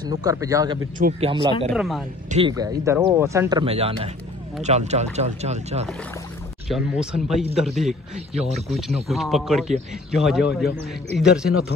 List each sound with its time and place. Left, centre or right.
0.0 s speech: centre
0.9 s speech: right
1.7 s a man's voice: centre
2.3 s speech: centre
6.7 s a man's voice: centre